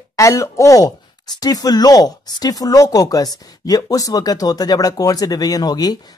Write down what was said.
LO, staphylococcus. ये उस वक्त होता है जब बड़ा कौन सी डिवीजन होगी?